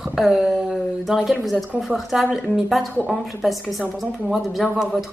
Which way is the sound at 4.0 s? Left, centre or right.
Centre.